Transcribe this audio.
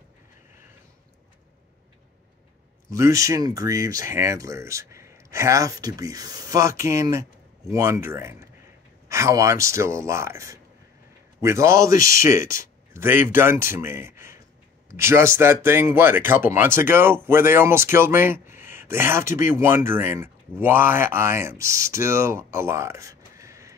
Lucien Greaves' handlers have to be fucking wondering how I'm still alive. With all the shit they've done to me, just that thing, what, a couple months ago where they almost killed me? They have to be wondering why I am still alive.